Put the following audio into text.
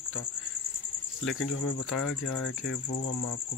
सकता, लेकिन जो हमें बताया गया है कि वो हम आपको।